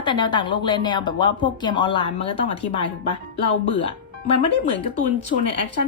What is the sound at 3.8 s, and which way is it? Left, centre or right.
Speech, centre.